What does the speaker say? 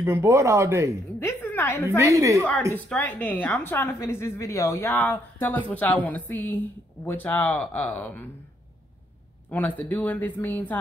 You've been bored all day. This is not entertaining. You are distracting. I'm trying to finish this video. Y'all tell us what y'all want to see, what y'all want us to do in this meantime.